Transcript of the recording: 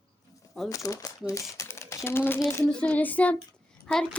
Abi çok tutmuş. Şimdi bunun fiyatını söylesem herkes.